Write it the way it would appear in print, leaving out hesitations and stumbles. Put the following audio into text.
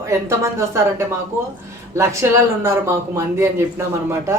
ఎంతమంది వస్తారంటే మాకు లక్షలలో ఉన్నారు మాకు మంది అని చెప్పినాం అనమాట.